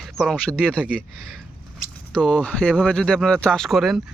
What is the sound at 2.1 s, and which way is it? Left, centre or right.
Speech, left.